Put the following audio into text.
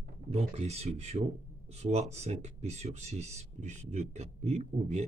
Donc les solutions, soit 5pi sur 6 plus 2kpi ou bien.